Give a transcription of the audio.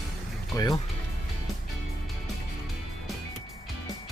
거예요.